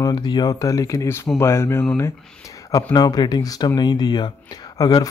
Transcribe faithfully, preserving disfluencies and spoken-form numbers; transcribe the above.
उन्होंने दिया होता है, लेकिन इस मोबाइल में उन्होंने अपना ऑपरेटिंग सिस्टम नहीं दिया। अगर।